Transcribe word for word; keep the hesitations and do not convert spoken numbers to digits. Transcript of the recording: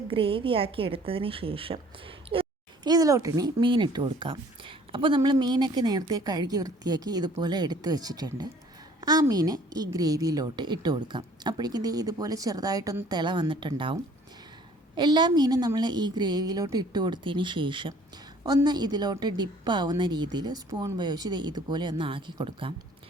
ഗ്രേവിയാക്കി എടുത്തതിന് ശേഷം ഇതിലോട്ടിനി മീനിട്ട് കൊടുക്കാം. അപ്പോൾ നമ്മൾ മീനൊക്കെ നേരത്തെ കഴുകി വൃത്തിയാക്കി ഇതുപോലെ എടുത്ത് വെച്ചിട്ടുണ്ട്. ആ മീൻ ഈ ഗ്രേവിയിലോട്ട് ഇട്ട് കൊടുക്കാം. അപ്പോഴേക്കും ഇതുപോലെ ചെറുതായിട്ടൊന്ന് തിള വന്നിട്ടുണ്ടാവും. എല്ലാ മീനും നമ്മൾ ഈ ഗ്രേവിയിലോട്ട് ഇട്ട് കൊടുത്തതിന് ശേഷം ഒന്ന് ഇതിലോട്ട് ഡിപ്പാവുന്ന രീതിയിൽ സ്പൂൺ ഉപയോഗിച്ച് ഇത് ഇതുപോലെ ഒന്ന് ആക്കി കൊടുക്കാം.